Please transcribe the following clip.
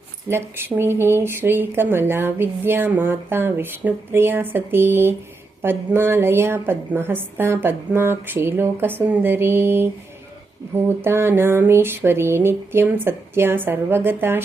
लक्ष्मीः श्रीकमला विद्या माता विष्णुप्रिया सती। पद्मालया पद्महस्ता पद्माक्षी लोकसुन्दरी। भूतानामीश्वरी नित्यं सत्या सर्वगता।